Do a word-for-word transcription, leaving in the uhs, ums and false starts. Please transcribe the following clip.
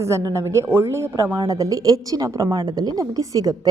ನಮಗೆ ಒಳ್ಳೆಯ ಪ್ರಮಾಣದಲ್ಲಿ, ಹೆಚ್ಚಿನ ಪ್ರಮಾಣದಲ್ಲಿ ನಮಗೆ ಸಿಗುತ್ತೆ.